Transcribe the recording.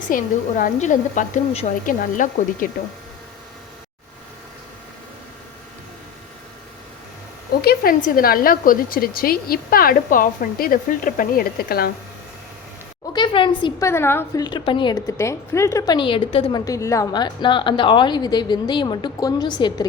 சேர்ந்து ஒரு 5லேருந்து 10 நிமிஷம் வரைக்கும் நல்லா கொதிக்கட்டும். ஓகே ஃப்ரெண்ட்ஸ், இது நல்லா கொதிச்சிருச்சு. இப்போ அடுப்பு ஆஃப் பண்ணிட்டு இதை ஃபில்ட்ரு பண்ணி எடுத்துக்கலாம். ஓகே ஃப்ரெண்ட்ஸ், இப்போ இதை நான் ஃபில்ட்ரு பண்ணி எடுத்துட்டேன். ஃபில்ட்ரு பண்ணி எடுத்தது மட்டும் இல்லாமல் நான் அந்த ஆளி விதை வெந்தயம் மட்டும் கொஞ்சம் சேர்த்துருக்கேன்.